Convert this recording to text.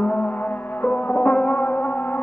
(no speech)